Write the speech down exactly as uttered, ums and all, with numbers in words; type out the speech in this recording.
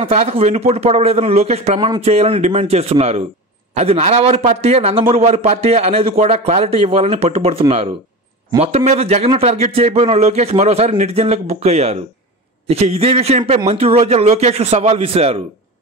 తాతకు వెన్నుపోటు పొడవలేదని లోకేష్ ప్రమాణం చేయాలని డిమాండ్ చేస్తున్నారు. అది నారావారి పార్టీయే నందమూరి వారి పార్టీయే అనేది కూడా క్లారిటీ ఇవ్వాలని పట్టుబడుతున్నారు. మొత్తం మీద జగన్ టార్గెట్ చేయబోయిన లోకేష్ మరోసారి నెటిజన్లకు బుక్ అయ్యారు. ఇక ఇదే విషయంపై మంత్రి రోజా లోకేష్ సవాల్ విసిరారు.